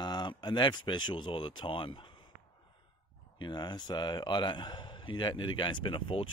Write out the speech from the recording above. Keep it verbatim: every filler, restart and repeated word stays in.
Um, and they have specials all the time, you know, so I don't, you don't need to go and spend a fortune.